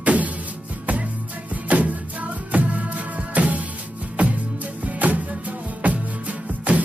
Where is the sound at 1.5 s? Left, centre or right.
Right.